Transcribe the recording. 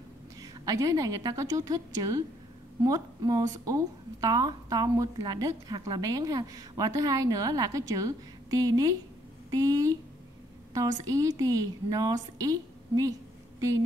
Ở dưới này người ta có chú thích chữ mút, mos, u, to, to mút là đứt hoặc là bén ha. Và thứ hai nữa là cái chữ ti ni, ti, tos i ti, nos i ni, ti.